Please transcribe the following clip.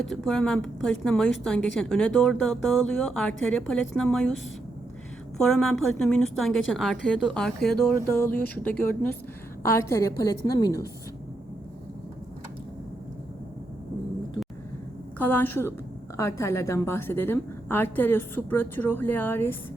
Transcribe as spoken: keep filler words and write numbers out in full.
Foramen palatina majus'tan geçen öne doğru da dağılıyor. Arteria palatina majus. Foramen palatina minus'tan geçen arkaya, arkaya doğru dağılıyor. Şurada gördüğünüz arteria palatina minus. Kalan şu arterlerden bahsedelim. Arteria supratrochlearis.